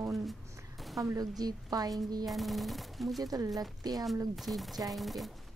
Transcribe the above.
हम लोग जीत पाएंगे या नहीं। मुझे तो लगती है हम लोग जीत जाएंगे।